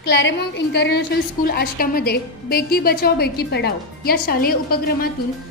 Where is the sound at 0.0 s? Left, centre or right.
Left.